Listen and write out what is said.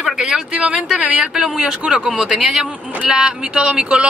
Porque ya últimamente me veía el pelo muy oscuro, como tenía ya todo mi color.